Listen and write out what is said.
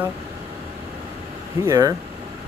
Here.